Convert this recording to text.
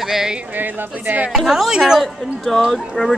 Very, very lovely day. Not only did and dog rubber.